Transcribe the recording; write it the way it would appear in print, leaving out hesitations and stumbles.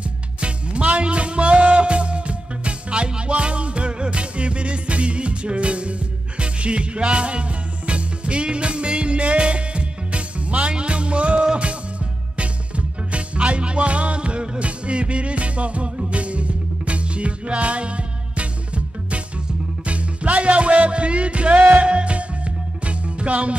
Mine no more. I wonder if it is Peter. She cries in a minute. Mine no more. I wonder if it is for you. She cries. Fly away, Peter. Come.